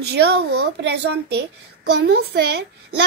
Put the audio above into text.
Je vous présenter comment faire la